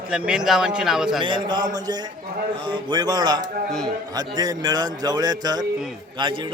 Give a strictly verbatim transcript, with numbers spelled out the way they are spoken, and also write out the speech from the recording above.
इथल्या मेन गावांची नावं सांगा. मेन गाव म्हणजे अ, भुईबावडा, हम्म. हद्दे, मेळण, जवळेथर, हम्म. काजिर्डा.